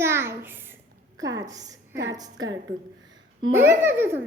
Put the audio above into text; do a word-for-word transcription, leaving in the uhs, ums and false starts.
Guys. Cars cars cartoon. मग?